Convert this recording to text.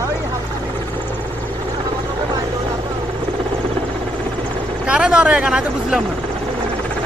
কারে ধরে এখানে? তো বুঝলাম না।